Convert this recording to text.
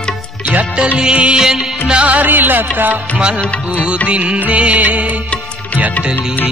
යටලියෙන් නාරි ලතා මල් පූදින්නේ යටලී.